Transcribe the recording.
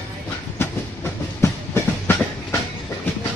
(no speech)